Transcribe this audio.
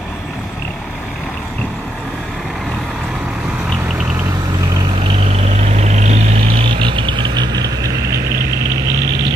(no speech)